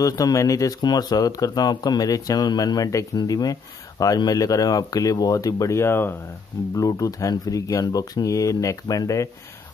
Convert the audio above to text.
दोस्तों, मैं नीतीश कुमार स्वागत करता हूं आपका मेरे channel man take Hindi में। आज मैं लेकर आया हूं आपके लिए बहुत ही बढ़िया Bluetooth hand free की अनबॉक्सिंग। ये नेक बैंड है।